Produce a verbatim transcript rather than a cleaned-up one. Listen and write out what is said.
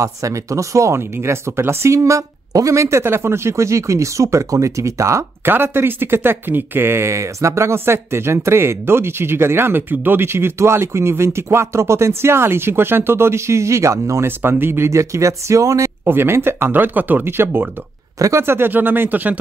Emettono suoni, l'ingresso per la SIM. Ovviamente telefono cinque G, quindi super connettività. Caratteristiche tecniche: Snapdragon sette Gen tre, dodici giga di RAM più dodici virtuali, quindi ventiquattro potenziali, cinquecentododici giga non espandibili di archiviazione. Ovviamente Android quattordici a bordo. Frequenza di aggiornamento.